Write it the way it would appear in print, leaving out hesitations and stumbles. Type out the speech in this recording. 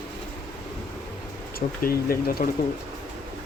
ચોપડી લઈ દો થોડુંક.